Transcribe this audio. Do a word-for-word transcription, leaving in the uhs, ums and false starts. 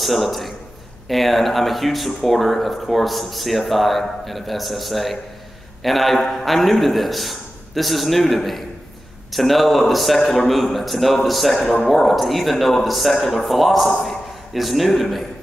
Facility. And I'm a huge supporter, of course, of C F I and of S S A. And I, I'm new to this. This is new to me. To know of the secular movement, to know of the secular world, to even know of the secular philosophy is new to me.